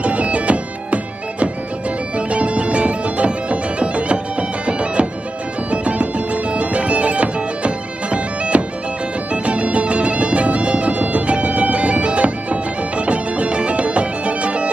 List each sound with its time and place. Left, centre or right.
0.0 s bagpipes: right
9.3 s music: right